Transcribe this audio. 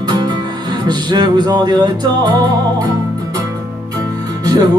Je vous en dirai tant. Je vous